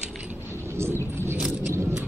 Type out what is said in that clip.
(no speech)